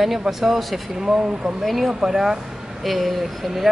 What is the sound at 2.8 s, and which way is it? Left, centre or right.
Speech, centre.